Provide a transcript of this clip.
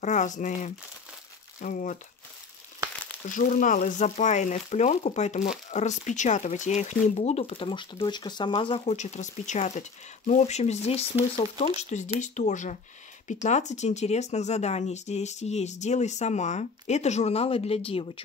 Разные. Вот. Журналы запаяны в пленку, поэтому распечатывать я их не буду, потому что дочка сама захочет распечатать. Ну, в общем, здесь смысл в том, что здесь тоже 15 интересных заданий. Здесь есть «Сделай сама». Это журналы для девочек.